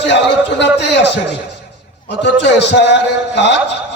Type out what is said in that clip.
আলোচনাতেই আসেনি, অথচ এসআইআর এর কাজ।